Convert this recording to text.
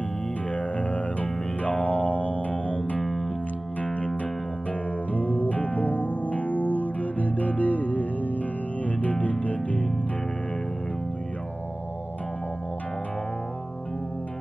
(no speech)